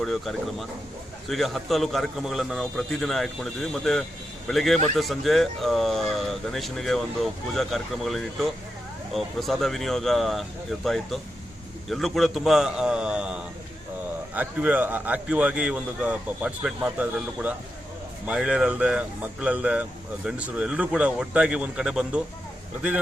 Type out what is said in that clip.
ಹೊಡೆಯುವ ಕಾರ್ಯಕ್ರಮ. ಸೊ ಈಗ 10 ಹಲವು ಕಾರ್ಯಕ್ರಮಗಳನ್ನು ನಾವು ಪ್ರತಿದಿನ ಇಟ್ಕೊಂಡಿದ್ದೀವಿ. ಮತ್ತು ಬೆಳಗ್ಗೆ ಮತ್ತು ಸಂಜೆ ಗಣೇಶನಿಗೆ ಒಂದು ಪೂಜಾ ಕಾರ್ಯಕ್ರಮಗಳನ್ನಿಟ್ಟು ಪ್ರಸಾದ ವಿನಿಯೋಗ ಇರ್ತಾ ಇತ್ತು. ಎಲ್ಲರೂ ಕೂಡ ತುಂಬ ಆಕ್ಟಿವ್ ಆಗಿ ಒಂದು ಪಾರ್ಟಿಸಿಪೇಟ್ ಮಾಡ್ತಾ ಇದ್ರು ಎಲ್ಲರೂ ಕೂಡ. ಮಹಿಳೆಯರಲ್ಲದೆ, ಮಕ್ಕಳಲ್ಲದೆ, ಗಂಡಸರು ಎಲ್ಲರೂ ಕೂಡ ಒಟ್ಟಾಗಿ ಒಂದು ಕಡೆ ಬಂದು ಪ್ರತಿದಿನ.